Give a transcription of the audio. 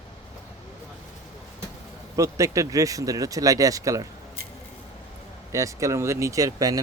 প্রত্যেকটা ড্রেস সুন্দর। এটা হচ্ছে light ash colour, ash colour মধ্যে নিচের প্যানেল।